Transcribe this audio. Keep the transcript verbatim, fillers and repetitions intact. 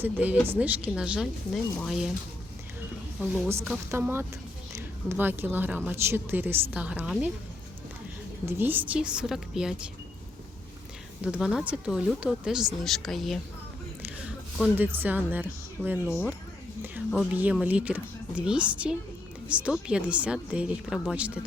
Дев'ять. Знижки, на жаль, немає. Лоск автомат два кілограма чотириста грамів двісті сорок п'ять. До дванадцятого лютого теж знижка є. Кондиціонер Ленор, об'єм літр двісті, сто п'ятдесят дев'ять. Пробачте.